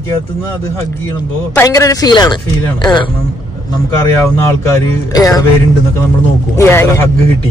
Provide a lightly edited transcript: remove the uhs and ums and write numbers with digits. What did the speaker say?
അത് ഹഗ് ചെയ്യണമ്പോ ഭയങ്കര ഒരു ഫീലാണ്. ഫീലാണ്. കാരണം നമുക്കറിയാവുന്ന ആൾക്കാർ എത്ര പേരുണ്ടെന്നൊക്കെ നമ്മൾ നോക്കും, ഹഗ് കിട്ടി.